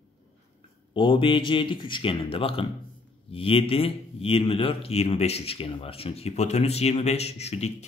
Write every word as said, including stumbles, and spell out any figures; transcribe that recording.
O B C dik üçgeninde bakın yedi, yirmi dört, yirmi beş üçgeni var. Çünkü hipotenüs yirmi beş, şu dik.